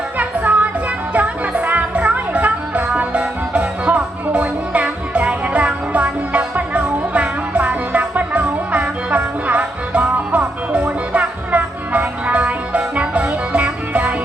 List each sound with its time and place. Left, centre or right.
0.2 s music: right